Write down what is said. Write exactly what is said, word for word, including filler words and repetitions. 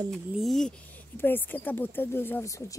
Ali. E parece que tá botando os ovos escondidos.